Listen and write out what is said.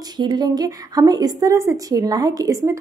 छील लेंगे। हमें इस तरह से छीलना है कि इसमें।